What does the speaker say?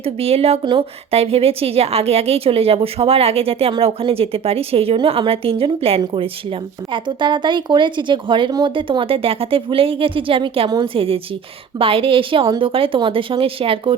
বিয়ে লগ্ন, তাই ভেবেছি যে আগে আগেই চলে যাব, সবার আগে যাতে আমরা ওখানে যেতে পারি, সেই জন্য আমরা তিনজন প্ল্যান করেছিলাম। এত তাড়াতাড়ি করেছি যে ঘরের মধ্যে তোমাদের দেখাতে ভুলেই গেছি যে আমি কেমন সেজেছি। বাইরে এসে অন্ধকারে তোমাদের সঙ্গে শেয়ার।